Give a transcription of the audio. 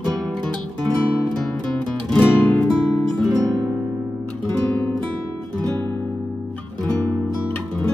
(no speech)